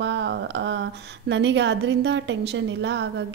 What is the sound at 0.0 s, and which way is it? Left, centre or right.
A woman's voice, right.